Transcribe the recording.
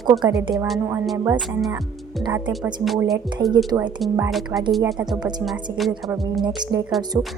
કરી દેવાનું. અને બસ, એને રાતે પછી બહુ લેટ થઈ ગયું હતું, I think 12-1 વાગી ગયા હતા. તો પછી માસી કીધું કે આપણે નેક્સ્ટ ડે કરશું.